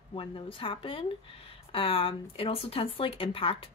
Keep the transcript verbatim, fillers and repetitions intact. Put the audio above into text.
when those happen. Um, it also tends to like impact